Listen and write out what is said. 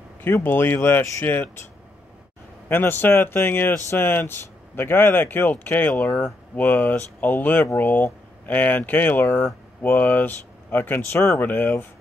Can you believe that shit? And the sad thing is, since the guy that killed Cayler was a liberal and Cayler was a conservative,